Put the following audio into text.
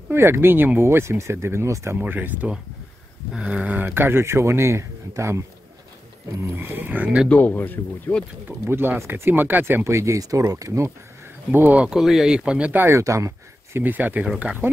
Ну, як мінімум 80, 90, може і 100. Кажуть, що вони там недовго живуть. От, будь ласка, цим акаціям, по ідеї, 100 років. Ну, бо коли я їх пам'ятаю, там, в 70-х роках, вони